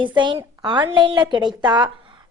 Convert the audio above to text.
Design ஆன்லைனில் கிடைத்தா.